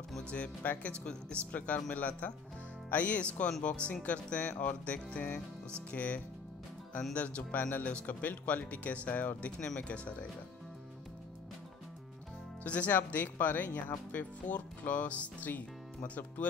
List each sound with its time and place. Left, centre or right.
0.2 s speech: left
7.5 s speech: left
7.8 s speech: left
12.6 s speech: left
14.5 s speech: left